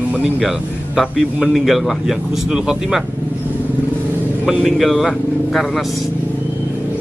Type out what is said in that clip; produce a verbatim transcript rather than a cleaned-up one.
Meninggal, tapi meninggallah yang husnul khotimah. Meninggallah karena.